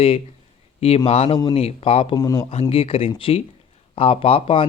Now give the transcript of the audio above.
ఈ మానవుని పాపమును అంగీకరించి ఆ పాపాన్ని.